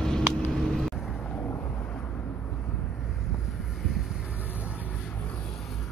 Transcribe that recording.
(no speech)